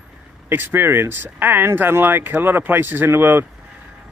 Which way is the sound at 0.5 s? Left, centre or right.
Right.